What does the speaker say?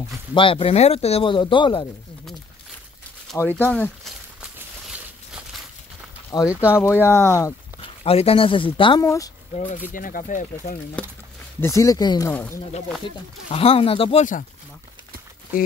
Vaya, primero te debo $2. Ahorita necesitamos. Creo que aquí tiene café de pozol, ¿no? Decirle que no. Unas dos bolsitas. Ajá, unas dos bolsas. Va.